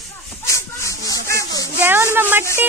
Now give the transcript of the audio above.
जौन में मट्टी।